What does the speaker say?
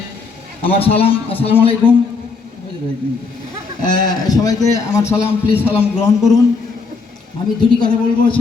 আমার সালাম, আসসালামু আলাইকুম। সবাইকে আমার সালাম, প্লিজ সালাম গ্রহণ করুন। আমি দুটি কথা বলবো।